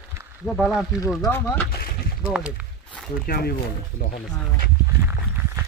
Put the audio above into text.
Juda baland uy bo'ldi, ammo chiroyli. Ko'rkam uy bo'ldi, xudo xohlasa.